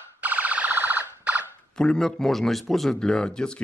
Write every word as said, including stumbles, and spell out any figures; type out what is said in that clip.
Пулемет можно использовать для детских.